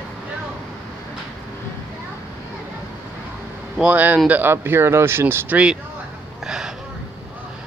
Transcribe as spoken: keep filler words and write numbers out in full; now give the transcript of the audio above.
We'll end up here at Ocean Street.